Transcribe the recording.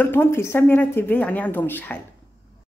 درتهم في سميرة تيفي، يعني عندهم شحال.